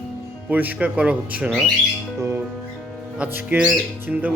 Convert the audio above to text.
পরিষ্কার করা হচ্ছে না। তো আজকে চিন্তা।